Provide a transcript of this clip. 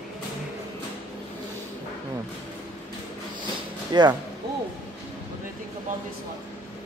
Yeah. Oh, what do you think about this one?